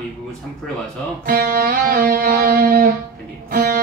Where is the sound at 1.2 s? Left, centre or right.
Right.